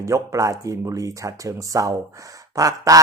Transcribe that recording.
ยกปราจีนบุรีฉะเชิงเทราภาคใต